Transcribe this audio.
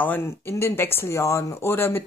In den Wechseljahren oder mit